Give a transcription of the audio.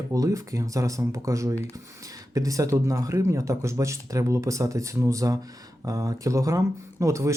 Оливки, зараз я вам покажу її. 51 гривня. Також, бачите, треба було писати ціну за кілограм. Ну, от.